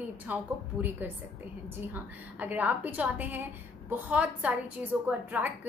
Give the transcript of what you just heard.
इच्छाओं को पूरी कर सकते हैं। जी हाँ, अगर आप भी चाहते हैं बहुत सारी चीज़ों को अट्रैक्ट।